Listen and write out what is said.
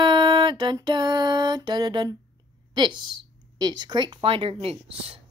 Dun dun dun dun dun. This is Crate Finder News.